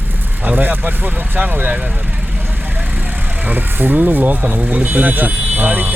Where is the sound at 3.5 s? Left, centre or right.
Right.